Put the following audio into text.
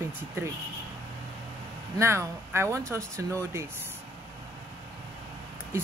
23. Now, I want us to know this. It's